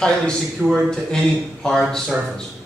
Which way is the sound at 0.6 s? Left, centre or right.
Right.